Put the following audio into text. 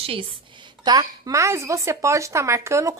X, tá? Mas você pode tá marcando.